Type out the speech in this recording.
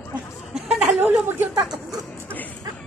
Nalulubog yung tako.